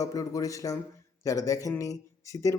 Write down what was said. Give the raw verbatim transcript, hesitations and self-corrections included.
Upload করেছিলাম, যারা দেখেননি শীতের।